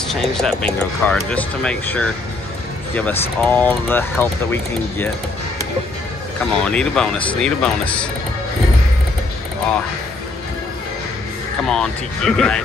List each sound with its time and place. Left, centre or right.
0.1 s speech: centre
6.4 s speech: centre
11.7 s speech: centre